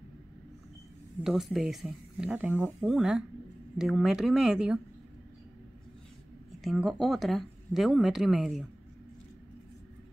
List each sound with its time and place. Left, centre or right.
1.2 s speech: centre
6.6 s speech: centre